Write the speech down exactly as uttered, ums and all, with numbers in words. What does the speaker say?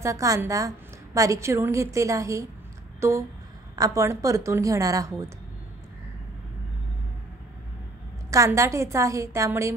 कांदा बारीक चिरून घेतलेला आहे, तो आपण परतून घेणार आहोत. कांदा ठेचा आहे त्यामुळे.